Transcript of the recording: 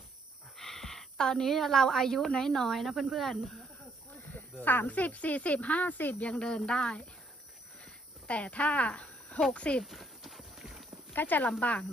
ตอนนี้เราอายุน้อยๆนะเพื่อนๆ 30 40 50ยังเดินได้ แต่ถ้า 60ก็จะลำบาก